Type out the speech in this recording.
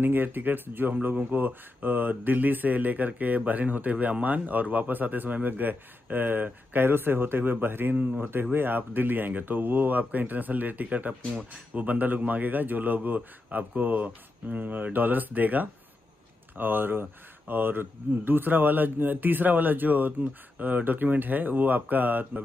Air tickets जो हम लोगों को दिल्ली से लेकर के बहरीन होते हुए अम्मान और वापस आते समय में कैरो से होते हुए बहरीन होते हुए आप दिल्ली आएंगे, तो वो आपका international air ticket आप वो बंदा लोग मांगेगा जो लोग आपको डॉलर्स देगा। और दूसरा वाला, तीसरा वाला जो डॉक्यूमेंट है वो आपका।